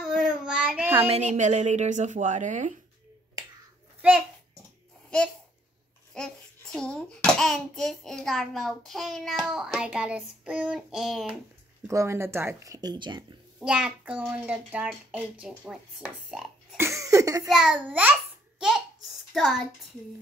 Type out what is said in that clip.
Water. How many milliliters of water? 15. And this is our volcano. I got a spoon and glow in the dark agent. Yeah, glow in the dark agent, what she said. So let's get started.